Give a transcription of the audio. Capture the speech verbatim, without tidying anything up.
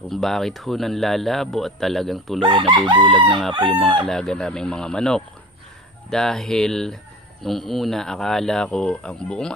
Kung bakit ho nanlalabo at talagang tuloy nabubulag na nga po yung mga alaga naming mga manok. Dahil nung una akala ko ang buong